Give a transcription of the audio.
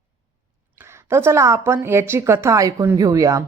तर चला आपण याची कथा ऐकून घेऊया.